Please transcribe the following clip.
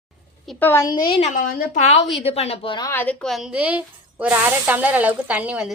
இப்போ வந்து நம்ம வந்து பாவு இது பண்ண போகிறோம். அதுக்கு வந்து ஒரு அரை டம்ளர் அளவுக்கு தண்ணி வந்து.